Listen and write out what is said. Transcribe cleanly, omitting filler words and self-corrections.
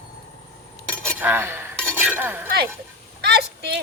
ಆಯ್ತು, ಅಷ್ಟೇ.